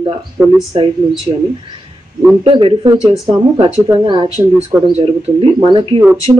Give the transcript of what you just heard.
Police side నుంచి అని ఉంటే వెరిఫై చేస్తాము, ఖచ్చితంగా యాక్షన్ తీసుకోవడం జరుగుతుంది. మనకి వచ్చిన.